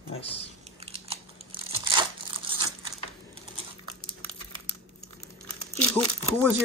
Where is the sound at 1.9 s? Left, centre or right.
Centre.